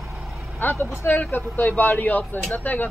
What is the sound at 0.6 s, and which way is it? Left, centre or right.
Speech, left.